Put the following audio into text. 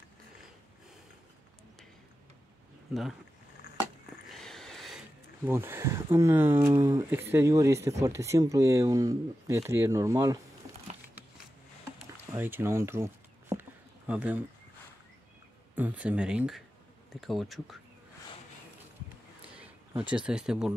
Da? Bun. În exterior este foarte simplu, e un etrier normal. Aici înăuntru avem un semering de cauciuc. Acesta este bordul.